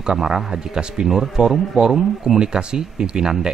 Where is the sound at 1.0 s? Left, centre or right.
Centre.